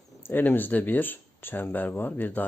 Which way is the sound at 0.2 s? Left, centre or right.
Left.